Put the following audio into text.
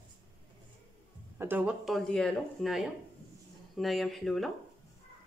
هذا هو الطول ديالو هنايا محلولة.